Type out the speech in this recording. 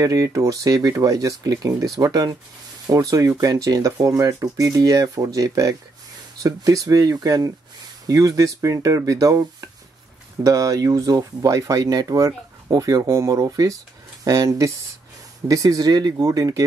It or save it by just clicking this button. Also you can change the format to PDF or JPEG. So this way you can use this printer without the use of Wi-Fi network of your home or office, and this is really good in case.